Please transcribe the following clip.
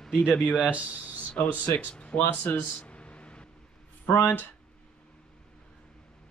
DWS 06 Pluses front.